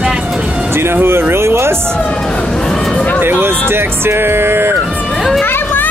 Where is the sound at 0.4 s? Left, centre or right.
Right.